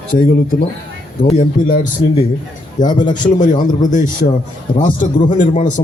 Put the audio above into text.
చేయగలుగుతున్నాం. MP LADS నుండి 50 లక్షలు మరియు ఆంధ్రప్రదేశ్ రాష్ట్ర గృహ నిర్మాణ.